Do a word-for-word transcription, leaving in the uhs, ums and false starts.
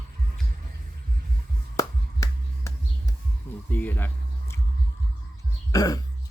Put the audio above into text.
ตีก็ได้